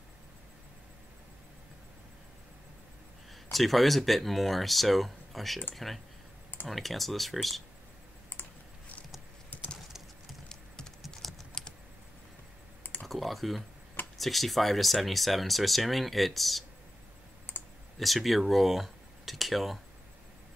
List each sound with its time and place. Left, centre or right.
3.5 s speech: centre
8.3 s typing: left
9.5 s bird: left
11.5 s typing: centre
13.0 s speech: centre
17.9 s speech: centre